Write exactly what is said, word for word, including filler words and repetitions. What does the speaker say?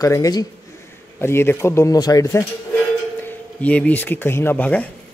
करेंगे जी। और ये देखो दोनों साइड से, ये भी इसकी कहीं ना भगे।